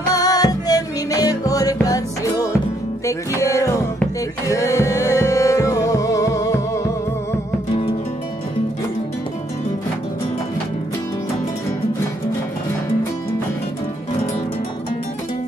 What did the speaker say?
Amarte en mi mejor canción. Te quiero, te quiero.